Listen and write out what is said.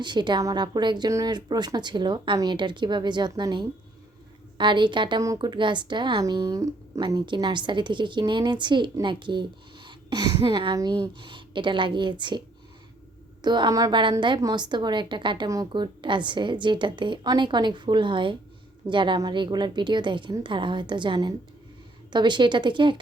সেটা আমার আপুর একজনের প্রশ্ন ছিল, আমি এটার কিভাবে যত্ন নেই। আর এই কাটা মুকুট গাছটা আমি মানে কি নার্সারি থেকে কিনে এনেছি নাকি আমি এটা লাগিয়েছি। তো আমার বারান্দায় মস্ত বড় একটা কাটা মুকুট আছে, যেটাতে অনেক অনেক ফুল হয়। যারা আমার রেগুলার ভিডিও দেখেন তারা হয়তো জানেন। তবে সেটা থেকে একটা